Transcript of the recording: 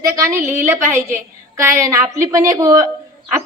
प्रत्येकाने लिहिलं पाहिजे, कारण आपली पण एक.